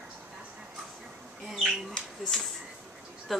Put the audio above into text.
And this is the